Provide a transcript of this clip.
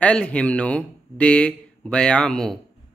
El Himno de Bayamo.